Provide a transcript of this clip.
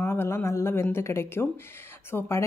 மாவெல்லாம் நல்லா வெந்து கிடைக்கும். ஸோ.